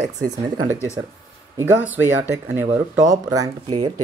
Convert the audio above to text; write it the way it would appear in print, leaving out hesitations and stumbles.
Exercise అనేది conduct చేశారు. ఇగా స్వయాటెక్ అనేవారు top ranked player.